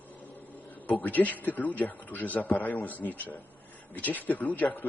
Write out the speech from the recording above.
Bo gdzieś w tych ludziach, którzy zaparają znicze, gdzieś w tych ludziach, którzy